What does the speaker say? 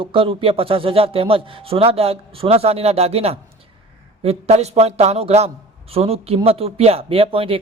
રોકડ રૂપિયા 50,000 તેમજ સોના ચાંદીના દાગીના 41.93 ગ્રામ સોનું કિંમત રૂપિયા 2.